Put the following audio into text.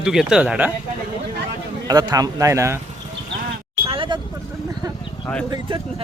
तू घेतं झाडा आता थांब नाही ना. हाय.